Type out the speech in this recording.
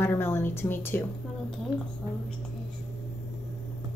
Watermelon-y to me too. Mommy, can you close this?